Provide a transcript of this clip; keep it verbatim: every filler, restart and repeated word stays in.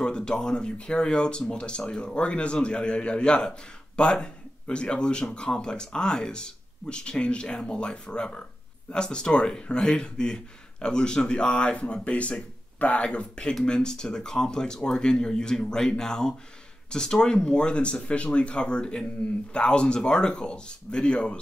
The dawn of eukaryotes and multicellular organisms, yada, yada, yada, yada. But it was the evolution of complex eyes which changed animal life forever. That's the story, right? The evolution of the eye from a basic bag of pigments to the complex organ you're using right now. It's a story more than sufficiently covered in thousands of articles, videos,